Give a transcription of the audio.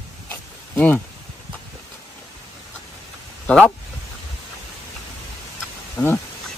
Sarap.